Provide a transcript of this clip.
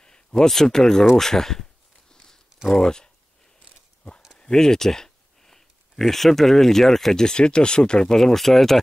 Вот супер груша. Вот. Видите? Супер венгерка. Действительно супер, потому что это